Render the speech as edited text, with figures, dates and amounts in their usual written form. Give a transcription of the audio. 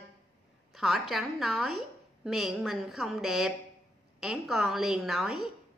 Thỏ trắng nói, miệng mình không đẹp. Én con liền nói.